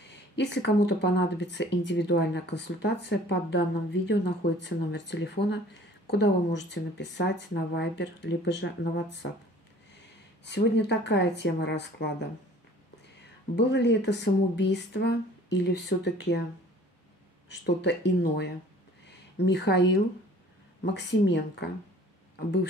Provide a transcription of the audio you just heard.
Если кому-то понадобится индивидуальная консультация, под данным видео находится номер телефона, куда вы можете написать на Viber, либо же на WhatsApp. Сегодня такая тема расклада. Было ли это самоубийство или все-таки что-то иное? Михаил Максименко, бывший.